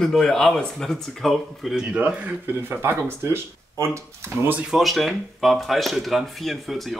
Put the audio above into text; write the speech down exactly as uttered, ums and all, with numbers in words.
Eine neue Arbeitsplatte zu kaufen für den, Die da? Für den Verpackungstisch. Und man muss sich vorstellen, war ein Preisschild dran, vierundvierzig.